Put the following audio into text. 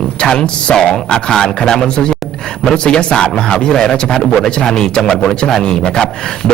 ชั้น 2 อาคารคณะมนุษยศาสตร์มหาวิทยาลัยราชภัฏอุบลราชธานีจังหวัดอุบลราชธานีนะครับ